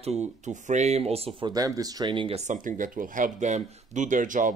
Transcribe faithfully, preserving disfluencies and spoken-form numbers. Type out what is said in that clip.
To, to frame also for them this training as something that will help them do their job.